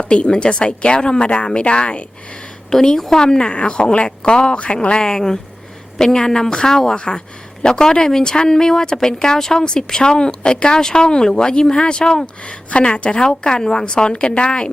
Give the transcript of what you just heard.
ติมันจะใส่แก้วธรรมดาไม่ได้ ตัวนี้ความหนาของ rack ก็แข็งแรง เป็นงานนำเข้าอะค่ะ แล้วก็ dimension ไม่ว่าจะเป็น 9 ช่อง 10 ช่อง เอ้ย9ช่อง หรือว่า 25 ช่อง ขนาดจะเท่ากันวางซ้อนกันได้